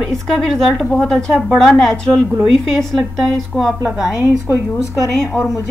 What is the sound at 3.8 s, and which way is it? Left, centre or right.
Speech, centre.